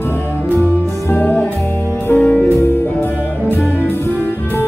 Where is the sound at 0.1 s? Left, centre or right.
Left.